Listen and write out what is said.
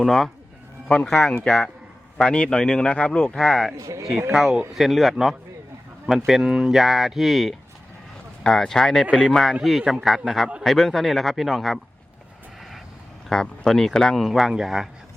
เนาะ ค่อนข้างจะปานีตหน่อยนึงนะครับ ลูกถ้าฉีดเข้าเส้นเลือดเนาะ มันเป็นยาที่ ใช้ในปริมาณที่จำกัดนะครับให้เบิ้งเท่านี้แหละครับพี่น้องครับ ครับ ตอนนี้กำลังว่างยา